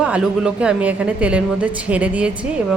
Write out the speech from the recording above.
আলুগুলোকে আমি এখানে তেলের মধ্যে ছেড়ে দিয়েছি এবং